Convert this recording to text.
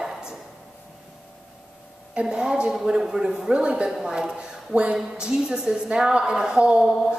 Imagine what it would have really been like when Jesus is now in a home.